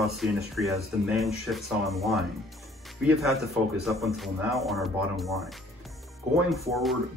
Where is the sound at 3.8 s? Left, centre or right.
Centre.